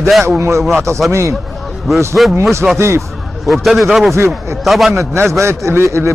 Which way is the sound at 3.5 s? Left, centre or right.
Centre.